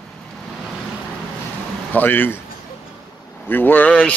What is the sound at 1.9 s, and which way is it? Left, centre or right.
Speech, left.